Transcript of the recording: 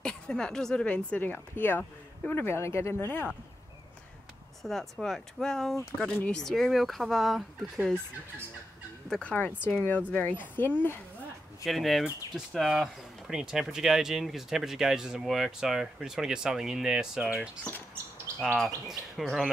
If the mattress would have been sitting up here, we wouldn't have been able to get in and out. So that's worked well. Got a new steering wheel cover because the current steering wheel is very thin. Get in there, we're just putting a temperature gauge in because the temperature gauge doesn't work, so we just want to get something in there. So we're on